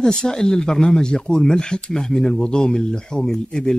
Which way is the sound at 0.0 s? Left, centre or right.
Centre.